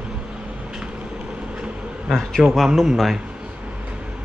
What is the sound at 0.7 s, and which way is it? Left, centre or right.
Vehicle, centre.